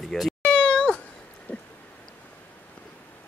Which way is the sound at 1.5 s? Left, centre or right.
Centre.